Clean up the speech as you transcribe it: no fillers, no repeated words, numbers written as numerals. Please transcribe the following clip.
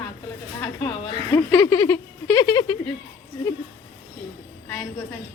నాకు కావాలి ఆయన కోసం.